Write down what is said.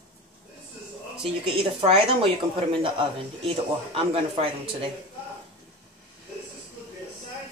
So you can either fry them or you can put them in the oven. Either or. I'm going to fry them today.